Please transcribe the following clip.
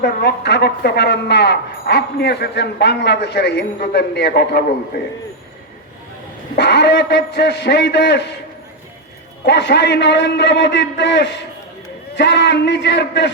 রক্ষা করতে পারেন না, আপনি এসেছেন বাংলাদেশের হিন্দুদের নিয়ে কথা বলতে। ভারত হচ্ছে সেই দেশ, কসাই নরেন্দ্র মোদীর দেশ, যারা নিজের দেশ।